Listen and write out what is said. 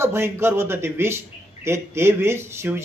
भयंकर होतं ते विष, ते विष शिवजी.